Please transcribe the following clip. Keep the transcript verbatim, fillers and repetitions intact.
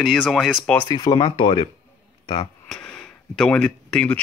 Organizam a resposta inflamatória, tá? Então ele tem do